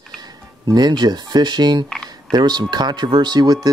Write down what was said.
Ninja Fishing. There was some controversy with this.